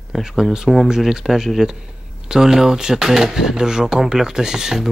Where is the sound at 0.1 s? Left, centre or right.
Centre.